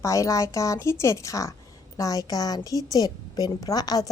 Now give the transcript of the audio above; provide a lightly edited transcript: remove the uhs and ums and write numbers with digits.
ไปรายการที่ 7 ค่ะ รายการที่ 7 เป็นพระอาจ